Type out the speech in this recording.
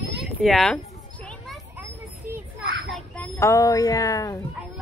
Yeah. Chainless and the seat's not like bendable. Oh yeah.